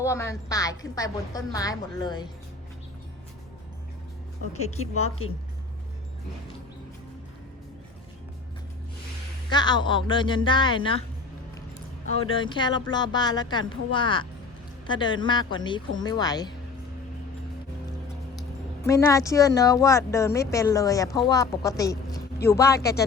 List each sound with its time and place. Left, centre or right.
0.0 s speech: centre
4.8 s a woman's voice: left
9.5 s speech: centre
12.2 s a man's voice: centre
18.9 s speech: centre
22.8 s speech: left